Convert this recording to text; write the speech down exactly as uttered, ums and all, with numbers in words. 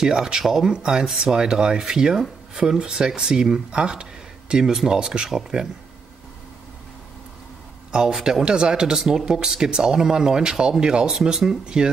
Hier acht Schrauben, eins, zwei, drei, vier, fünf, sechs, sieben, acht, die müssen rausgeschraubt werden. Auf der Unterseite des Notebooks gibt's auch nochmal neun Schrauben, die raus müssen. Hier